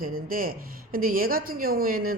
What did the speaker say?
되는데, 근데 얘 같은 경우에는.